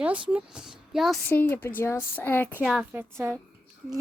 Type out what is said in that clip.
Şimdi yaz şey yapacağız. Kıyafeti.